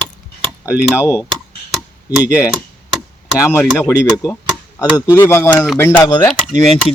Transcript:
ಅಲ್ಲಿ ನಾವು ಹೀಗೆ ಹ್ಯಾಮರಿಂದ ಹೊಡಿಬೇಕು. ಅದು ತುದಿ ಭಾಗ ಏನಾದರೂ ಬೆಂಡಾಗೋದ್ರೆ ನೀವೇನು.